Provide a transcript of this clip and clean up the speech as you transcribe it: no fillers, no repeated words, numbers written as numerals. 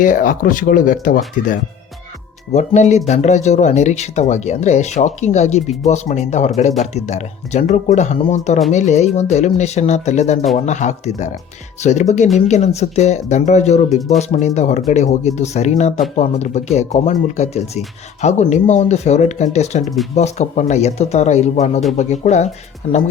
ಆಕ್ರೋಶಗಳು ವ್ಯಕ್ತವಾಗ್ತಿದೆ. ಒಟ್ಟಿನಲ್ಲಿ ಧನರಾಜ್ ಅವರು ಅನಿರೀಕ್ಷಿತವಾಗಿ, ಅಂದರೆ ಶಾಕಿಂಗ್ ಆಗಿ ಬಿಗ್ ಬಾಸ್ ಮನೆಯಿಂದ ಹೊರಗಡೆ ಬರ್ತಿದ್ದಾರೆ. ಜನರು ಕೂಡ ಹನುಮಂತವರ ಮೇಲೆ ಈ ಒಂದು ಎಲಿಮಿನೇಷನ್ನ ತಲೆದಂಡವನ್ನು ಹಾಕ್ತಿದ್ದಾರೆ. ಸೊ ಇದ್ರ ಬಗ್ಗೆ ನಿಮ್ಗೇನು ಅನಿಸುತ್ತೆ? ಧನರಾಜ್ ಅವರು ಬಿಗ್ ಬಾಸ್ ಮನೆಯಿಂದ ಹೊರಗಡೆ ಹೋಗಿದ್ದು ಸರಿನಾ ತಪ್ಪಾ ಅನ್ನೋದ್ರ ಬಗ್ಗೆ ಕಾಮೆಂಟ್ ಮೂಲಕ ತಿಳಿಸಿ. ಹಾಗೂ ನಿಮ್ಮ ಒಂದು favourite contestant big boss ಕಪ್ಪನ್ನು ಎತ್ತುತ್ತಾರಾ ಇಲ್ವಾ ಅನ್ನೋದ್ರ ಬಗ್ಗೆ ಕೂಡ ನಮಗೆ.